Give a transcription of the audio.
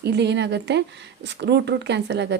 ಇಲ್ಲಿ ಏನಾಗುತ್ತೆ? Root root cancel ಆಗುತ್ತೆ.